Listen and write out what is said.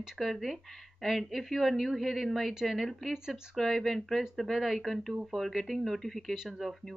कर दें। And if you are new here in my channel, please subscribe and press the bell icon too for getting notifications of new.